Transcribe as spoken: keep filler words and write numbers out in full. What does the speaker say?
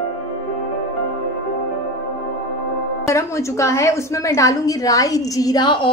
गर्म हो चुका है, उसमें मैं डालूंगी राई, जीरा।